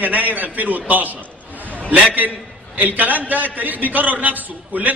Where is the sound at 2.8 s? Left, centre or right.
Right.